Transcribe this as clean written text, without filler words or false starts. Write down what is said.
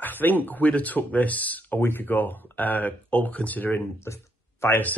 I think we'd have took this a week ago, all considering the fire.